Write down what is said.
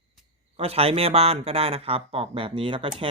ก็ใช้แม่บ้านก็ได้นะครับ ปอกแบบนี้แล้วก็แช่